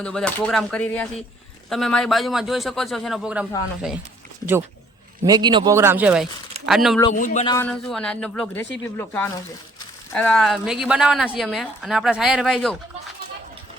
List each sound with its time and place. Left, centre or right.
0.0 s speech: centre
5.2 s a man's voice: centre
7.1 s speech: left
7.5 s speech: centre